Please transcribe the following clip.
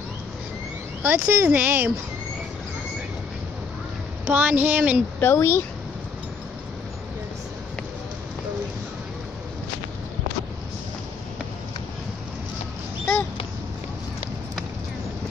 What's his name? Bonham and Bowie? Yes. Bowie.